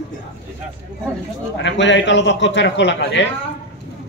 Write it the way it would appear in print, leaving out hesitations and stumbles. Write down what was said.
Ten cuidadito los dos costeros con la calle, ¿eh?